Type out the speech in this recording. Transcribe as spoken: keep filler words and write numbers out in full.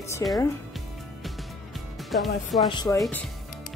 Here. Got my flashlight.